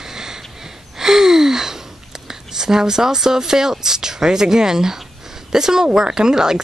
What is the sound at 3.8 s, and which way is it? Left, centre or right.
Speech, centre.